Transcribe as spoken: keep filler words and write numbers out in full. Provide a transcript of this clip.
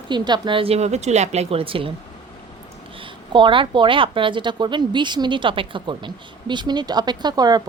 ক্রিমটা আপনারা যেভাবে চুলে অ্যাপ্লাই করেছিলেন, করার পরে আপনারা যেটা করবেন, বিশ মিনিট অপেক্ষা করবেন। বিশ মিনিট অপেক্ষা করার।